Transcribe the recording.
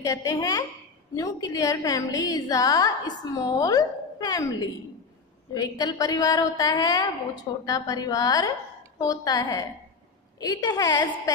कहते हैं? Nuclear family is a small family. जो एकल परिवार होता है वो छोटा परिवार होता है। It has